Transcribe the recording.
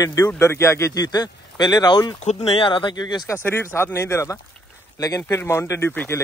Due डर के आगे जीत। पहले राहुल खुद नहीं आ रहा था क्योंकि इसका शरीर साथ नहीं दे रहा था, लेकिन फिर माउंटेन ड्यू P के।